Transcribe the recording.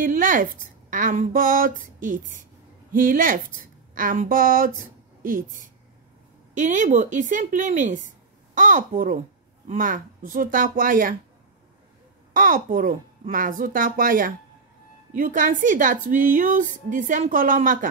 Left and bought it. He left and bought it. In Igbo, it simply means ọ pụrụ ma zụtakwa ya. Ọ pụrụ ma zụtakwa ya. You can see that we use the same color marker.